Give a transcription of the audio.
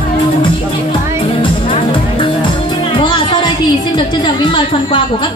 Vâng ạ, sau đây thì xin được trân trọng kính mời phần quà của các.